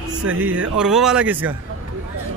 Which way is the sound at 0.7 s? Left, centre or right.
Centre.